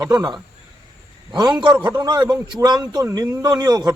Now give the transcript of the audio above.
ঘটনা ভয়ঙ্কর ঘটনা এবং চূড়ান্ত নিন্দনীয় ঘটনা।